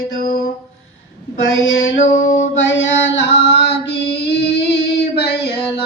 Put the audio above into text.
ಬಯಲು ಬಯಲಾಗಿ.